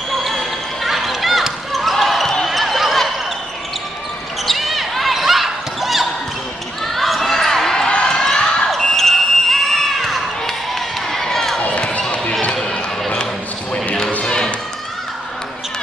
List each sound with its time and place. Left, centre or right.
0.1 s basketball bounce: centre
4.5 s basketball bounce: centre
6.8 s a sound: centre
7.9 s basketball bounce: left
12.3 s basketball bounce: left
12.5 s a sound: centre
14.2 s music: centre